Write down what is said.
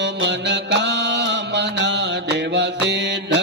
मन कामना देवा सिद्ध.